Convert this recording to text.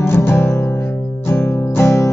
(no speech)